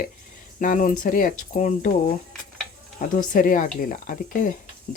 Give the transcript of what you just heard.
ನಾನು ಒಂದು ಸರಿ ಹಚ್ಕೊಂಡು ಅದು ಸರಿ ಆಗಲಿಲ್ಲ, ಅದಕ್ಕೆ.